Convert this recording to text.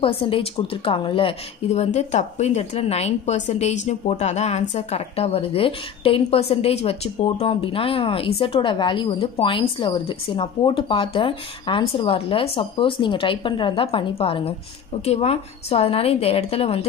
Percentage கொடுத்துருக்காங்கல்ல, இது வந்து தப்பு. இந்த இடத்துல 9%னு போட்டால் தான் ஆன்சர் கரெக்டாக வருது. 10% வச்சு போட்டோம் அப்படின்னா இசட்டோட வேல்யூ வந்து பாயிண்ட்ஸில் வருது. சரி, நான் போட்டு பார்த்தேன், ஆன்சர் வரல. சப்போஸ் நீங்கள் ட்ரை பண்ணுறதா பண்ணி பாருங்கள், ஓகேவா? ஸோ அதனால் இந்த இடத்துல வந்து